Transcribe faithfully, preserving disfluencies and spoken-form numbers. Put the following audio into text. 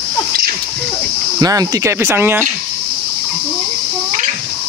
Nanti kayak pisangnya.